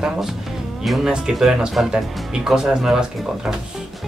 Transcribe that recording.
Y unas que todavía nos faltan y cosas nuevas que encontramos.